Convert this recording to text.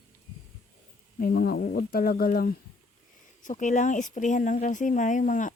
May mga uod talaga lang. So, kailangan isprayhan lang kasi may mga